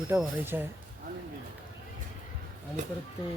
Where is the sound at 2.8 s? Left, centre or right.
Right.